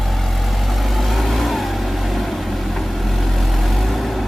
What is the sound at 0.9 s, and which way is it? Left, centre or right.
Vehicle, centre.